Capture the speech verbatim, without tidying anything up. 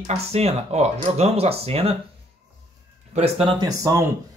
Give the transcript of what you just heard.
A cena, ó, jogamos a cena, prestando atenção.